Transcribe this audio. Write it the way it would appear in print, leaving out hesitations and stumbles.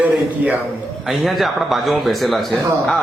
રહી ગયા અમે. અહીંયા જે આપણા બાજુમાં બેસેલા છે, આ.